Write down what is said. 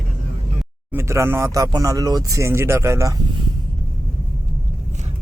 मित्रांनो, आता आपण आलेलो आहोत CNG टाकायला.